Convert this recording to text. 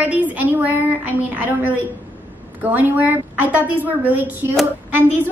Are these anywhere? I mean, I don't really go anywhere. I thought these were really cute, and these